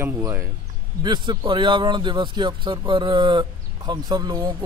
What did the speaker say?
हुआ है। विश्व पर्यावरण दिवस के अवसर पर हम सब लोगों को।